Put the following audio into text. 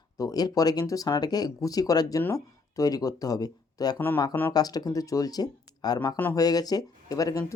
তো এরপরে কিন্তু ছানাটাকে গুচি করার জন্য তৈরি করতে হবে। তো এখনও মাখানোর কাজটা কিন্তু চলছে, আর মাখানো হয়ে গেছে। এবারে কিন্তু।